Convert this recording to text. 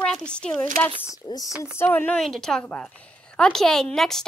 Crappy Steelers. It's so annoying to talk about. Okay, next.